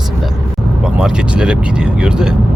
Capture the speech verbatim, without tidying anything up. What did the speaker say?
Bak marketçiler hep gidiyor. Gördü?